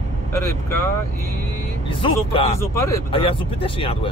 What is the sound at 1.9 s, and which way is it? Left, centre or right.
Speech, centre.